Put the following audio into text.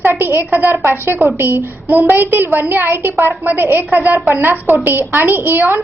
साठी 1500 कोटी, मुंबईतील वन्य IT पार्कमध्ये 1050 कोटी आणि इऑन.